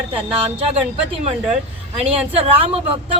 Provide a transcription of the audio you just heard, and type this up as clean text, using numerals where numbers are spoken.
त्यांना आमच्या गणपती मंडळ आणि यांचं रामभक्त.